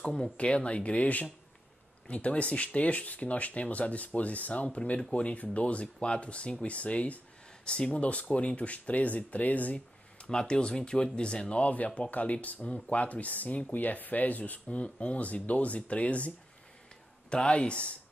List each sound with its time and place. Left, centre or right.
0.0 s speech: left
7.6 s speech: left
10.3 s speech: left
11.7 s speech: left
17.3 s speech: left